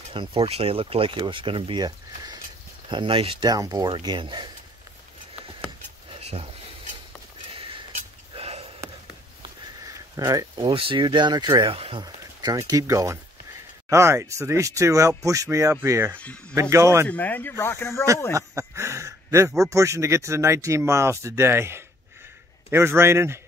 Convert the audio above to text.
Unfortunately, it looked like it was going to be a nice downpour again. So, all right, we'll see you down the trail. Trying to keep going. All right, so these two helped push me up here. Been going. You, man, you're rocking and rolling. We're pushing to get to the 19 miles today. It was raining.